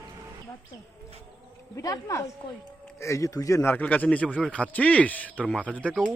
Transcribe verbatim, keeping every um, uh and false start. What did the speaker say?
বিরাট মাছ। এই যে তুই যে নারকেল গাছের নিচে বসে বসে খাচ্ছিস, তোর মাথা যদি একটা।